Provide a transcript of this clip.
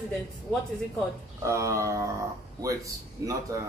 What is it called? Wait, not.